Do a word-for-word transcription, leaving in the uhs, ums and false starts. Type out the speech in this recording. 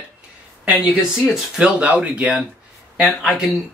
And you can see it's filled out again, and I can